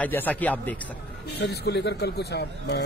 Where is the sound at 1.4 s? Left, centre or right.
Left.